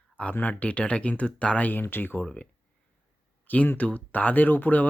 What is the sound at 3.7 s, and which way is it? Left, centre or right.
Speech, left.